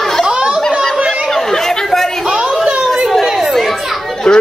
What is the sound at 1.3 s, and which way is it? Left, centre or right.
Chatter, centre.